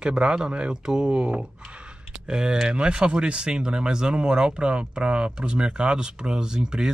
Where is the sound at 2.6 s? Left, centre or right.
Right.